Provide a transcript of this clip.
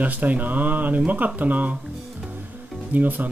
出したいな。あれうまかったな。ニノさん。